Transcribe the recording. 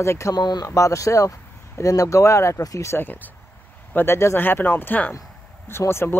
They come on by themselves, and then they'll go out after a few seconds. But that doesn't happen all the time. Just once in a blue.